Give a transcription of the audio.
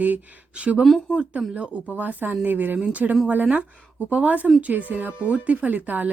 శుభముహూర్తంలో ఉపవాసాన్ని విరమించడం వలన ఉపవాసం చేసిన పూర్తి ఫలితాలు.